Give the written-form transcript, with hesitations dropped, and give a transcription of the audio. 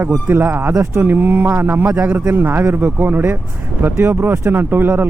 ಗೊತ್ತಿಲ್ಲ. ಆದಷ್ಟು ನಮ್ಮ ಜಾಗೃತಿಯಲ್ಲಿ ನಾವಿರಬೇಕು. ನೋಡಿ, ಪ್ರತಿಯೊಬ್ಬರು ಅಷ್ಟೇ. ನಾನು ಟೂ ವೀಲರಲ್ಲಿ.